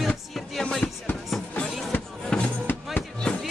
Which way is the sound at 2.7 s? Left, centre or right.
Left.